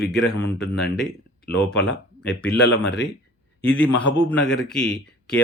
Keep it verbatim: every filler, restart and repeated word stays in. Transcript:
విగ్రహం ఉంటుందండి లోపల, పిల్లల మర్రి. ఇది మహబూబ్ నగర్కి.